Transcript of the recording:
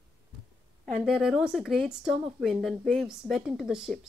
And there arose a great storm of wind, and waves beat into the ship,